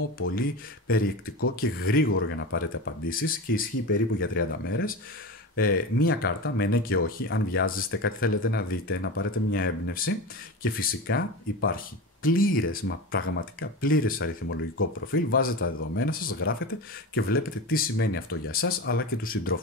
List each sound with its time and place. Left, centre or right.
0.2 s speech: left